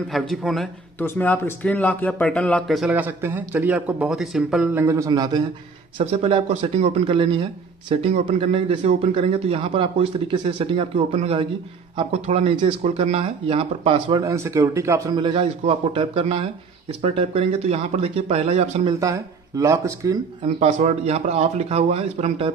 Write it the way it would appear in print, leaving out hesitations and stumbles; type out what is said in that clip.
5G phone है तो उसमें आप स्क्रीन लॉक या पैटर्न लॉक कैसे लगा सकते हैं, चलिए आपको बहुत ही सिंपल लैंग्वेज में समझाते हैं। सबसे पहले आपको सेटिंग ओपन कर लेनी है। सेटिंग ओपन करने जैसे ओपन करेंगे तो यहाँ पर आपको इस तरीके से सेटिंग आपकी ओपन हो जाएगी। आपको थोड़ा नीचे स्क्रॉल करना है, यहाँ पर password and security का ऑप्शन मिलेगा, इसको आपको टैप करना है। इस पर टैप करेंगे तो यहाँ पर देखिए पहला ही ऑप्शन मिलता है lock screen and password, यहाँ पर ऑफ लिखा हुआ है, इस पर हम टैप।